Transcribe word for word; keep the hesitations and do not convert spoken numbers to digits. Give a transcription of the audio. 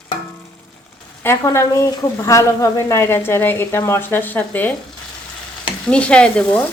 এখন আমি খুব ভালোভাবে নাড়াচাড়া এটা মশলার সাথে মিশিয়ে দেব।